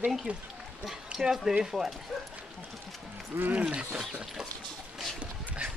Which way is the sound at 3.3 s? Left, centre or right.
Right.